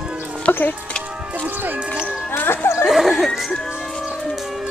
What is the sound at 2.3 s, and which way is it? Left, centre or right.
Speech, left.